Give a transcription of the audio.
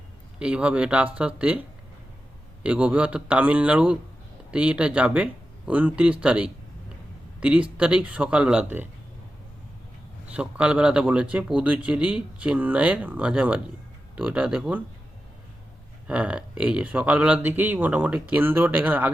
এইভাবে এটা আস্তে আস্তে এগোবে, অর্থাৎ তামিলনাড়ুতেই এটা যাবে 29 তারিখ, 30 তারিখ সকালবেলাতে বলেছে পুদুচেরি চেন্নাইয়ের মাঝামাঝি। তো এটা দেখুন, হ্যাঁ, এই যে সকালবেলার দিকেই মোটামুটি কেন্দ্রটা এখানে।